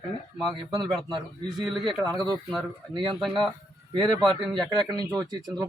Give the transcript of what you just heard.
మాకు ఇబ్బందులు పెడుతున్నారు. బీసీలకి ఇక్కడ అనగదొక్కుతున్నారు. నియంతంగా వేరే పార్టీ నుంచి ఎక్కడెక్కడి నుంచో వచ్చి చింతల.